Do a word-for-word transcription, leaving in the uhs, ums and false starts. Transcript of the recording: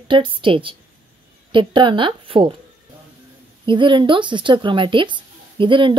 Tetrad stage, டெட்ரானா four. இது ரெண்டும் sister chromatids, இது ரெண்டும்.